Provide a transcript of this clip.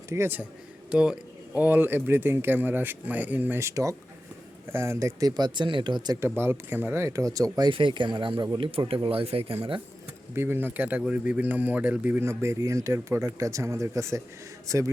ঠিক আছে? তো all everything camera in my stock. দেখতেই পাচ্ছেন, এটা হচ্ছে একটা বাল্ব ক্যামেরা, এটা হচ্ছে ওয়াইফাই ক্যামেরা, আমরা বলি portable wifi camera. বিভিন্ন ক্যাটাগরি, বিভিন্ন মডেল, বিভিন্ন ভেরিয়েন্টের প্রোডাক্ট আছে আমাদের কাছে। সো।